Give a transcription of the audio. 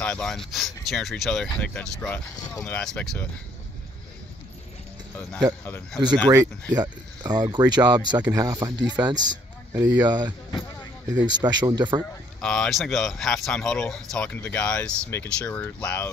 Sideline, cheering for each other. I think that just brought a whole new aspect to it. Other than that, it was a great job second half on defense. Anything special and different? I just think the halftime huddle, talking to the guys, making sure we're loud.